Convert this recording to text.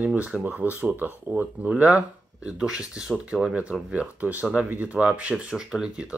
Немыслимых высотах от нуля до 600 километров вверх. То есть она видит вообще все, что летит.